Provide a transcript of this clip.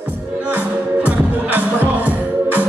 Crackle and pop.